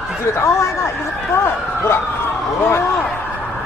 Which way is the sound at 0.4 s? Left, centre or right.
Left.